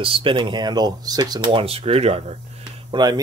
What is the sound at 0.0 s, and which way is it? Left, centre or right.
Speech, right.